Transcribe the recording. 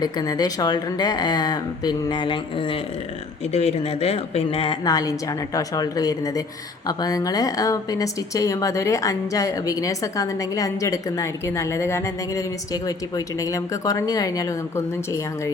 എടുക്കുന്നത്. ഷോൾഡറിന്റെ പിന്നെ ഇത് വരുന്നത് പിന്നെ 4 ഇഞ്ചാണ് കേട്ടോ ഷോൾഡർ വരുന്നത്. അപ്പോൾ നിങ്ങൾ പിന്നെ സ്റ്റിച്ച് ചെയ്യുമ്പോൾ അതൊരു 5, ബിഗിനേഴ്സൊക്കെ ആണെന്നുണ്ടെങ്കിൽ 5 എടുക്കുന്നതായിരിക്കും നല്ലത്. കാരണം എന്തെങ്കിലും ഒരു മിസ്റ്റേക്ക് പറ്റി പോയിട്ടുണ്ടെങ്കിൽ നമുക്ക് കുറഞ്ഞു കഴിഞ്ഞാലും നമുക്കൊന്നും ചെയ്യാൻ കഴിയില്ല.